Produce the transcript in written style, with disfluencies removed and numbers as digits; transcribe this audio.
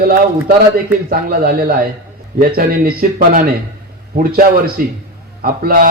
उतारा देखील चांगला झालेला आहे. याच्याने निश्चितपणाने पुढच्या वर्षी आपला.